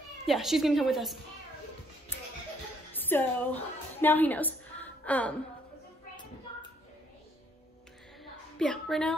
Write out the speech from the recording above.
Yeah, she's gonna come with us. So now he knows. But yeah, right now.